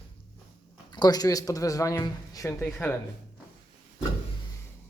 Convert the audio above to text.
Kościół jest pod wezwaniem świętej Heleny.